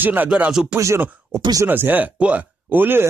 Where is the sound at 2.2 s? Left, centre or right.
Right.